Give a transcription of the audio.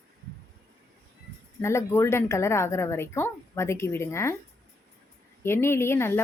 நல்லா golden colour ஆகிற வரைக்கும் வதக்கி விடுங்க. எண்ணெயிலேயே நல்லா.